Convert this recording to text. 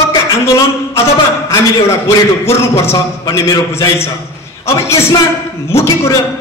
पक्का आन्दोलन अथवा हामीले एउटा गोरेटो कोर्नुपर्छ भन्ने मेरो बुझाइ छ। अब यसमा मुख्य कुरा।